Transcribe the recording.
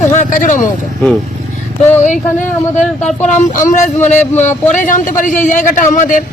হ্যাঁ, কাজরা মৌজা। তো এইখানে আমাদের তারপর আমরা মানে পরে জানতে পারি যে এই জায়গাটা আমাদের।